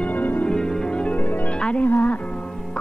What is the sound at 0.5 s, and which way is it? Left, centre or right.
Music, centre.